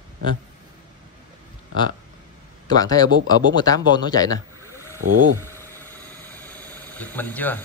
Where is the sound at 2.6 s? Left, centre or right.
Centre.